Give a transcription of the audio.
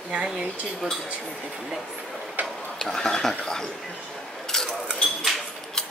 यहाँ यही चीज़ बहुत अच्छी होती है। हाँ, खा ले।